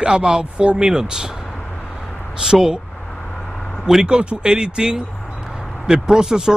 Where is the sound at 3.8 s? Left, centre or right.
Centre.